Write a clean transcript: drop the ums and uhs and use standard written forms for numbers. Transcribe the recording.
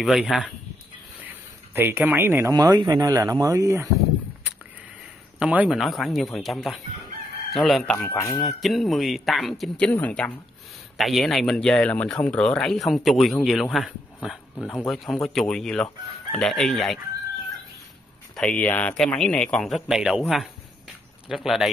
Vi ha. Thì cái máy này nó mới, phải nói là nó mới mình nói khoảng nhiêu phần trăm ta, nó lên tầm khoảng 98 99%. Tại vì cái này mình về là mình không rửa ráy, không chùi, không gì luôn ha, mình không có chùi gì luôn, mình để y vậy. Thì cái máy này còn rất đầy đủ ha, rất là đầy.